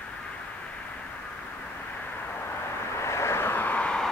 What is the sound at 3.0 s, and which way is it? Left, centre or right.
Vehicle, left.